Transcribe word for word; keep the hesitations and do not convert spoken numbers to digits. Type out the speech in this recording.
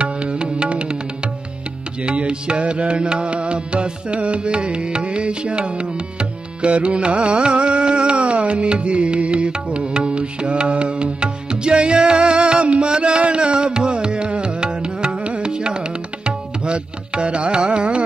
ಜಯ ಶರಣ ಬಸವೇಶ ಕರುಣಾನಿಧಿ ಕೋಶ ಜಯ ಮರಣ ಭಯನಾಶ ಭಕ್ತರ.